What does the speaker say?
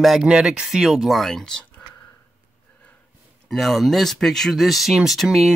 Magnetic field lines. Now in this picture, this seems to me